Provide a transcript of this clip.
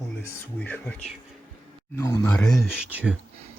Ale słychać. No nareszcie.